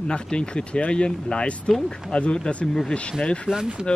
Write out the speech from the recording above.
Nach den Kriterien Leistung, also dass sie möglichst schnell pflanzen.